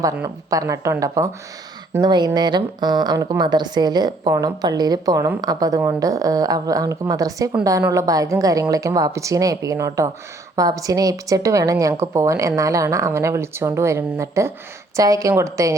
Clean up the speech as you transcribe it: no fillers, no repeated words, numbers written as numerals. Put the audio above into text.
പറഞ്ഞിട്ടുണ്ട്. അപ്പോൾ ഇന്ന് വൈകുന്നേരം അവനക്ക് മദ്രസയിൽ പോകണം, പള്ളിയിൽ പോകണം. അപ്പോൾ അതുകൊണ്ട് അവനക്ക് മദ്രസയിൽ കൊണ്ടുപോകാനുള്ള ബാഗും കാര്യങ്ങളൊക്കെ വാപ്പച്ചീനെ ഏൽപ്പിക്കണം കേട്ടോ. വാപ്പച്ചീനെ ഏൽപ്പിച്ചിട്ട് വേണം ഞങ്ങൾക്ക് പോകാൻ. എന്നാലാണ് അവനെ വിളിച്ചുകൊണ്ട് വരുന്നിട്ട് ചായക്കും കൊടുത്തു കഴിഞ്ഞാൽ.